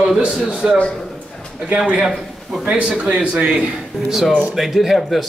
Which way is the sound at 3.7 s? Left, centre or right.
Centre.